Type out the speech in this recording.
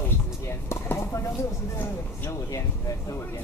50天。哦，才刚退50天。 15天，对，15天。